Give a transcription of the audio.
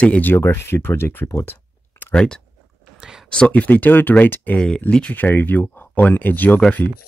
Say a geography field project report, right? So if they tell you to write a literature review on a geography